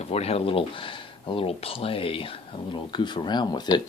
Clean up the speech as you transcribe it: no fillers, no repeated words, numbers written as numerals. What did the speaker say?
I've already had a little play, a little goof around with it.